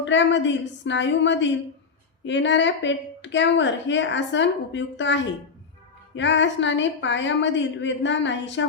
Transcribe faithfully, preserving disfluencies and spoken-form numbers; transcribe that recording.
पोटऱ्यामधील स्नायूमधील येणाऱ्या पेटक्यांवर हे आसन उपयुक्त आहे. या आसनाने पायामधील वेदना नाहीशा.